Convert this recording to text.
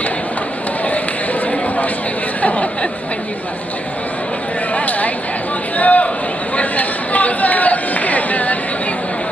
I like that.